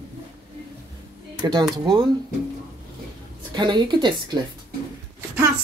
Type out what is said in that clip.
Go down to 1. So kind of you could disc lift. Pass.